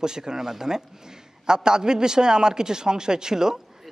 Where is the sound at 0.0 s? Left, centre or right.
Right.